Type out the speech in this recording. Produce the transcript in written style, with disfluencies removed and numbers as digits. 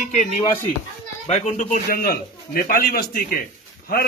के निवासी बैकुंठपुर जंगल नेपाली बस्ती के हर।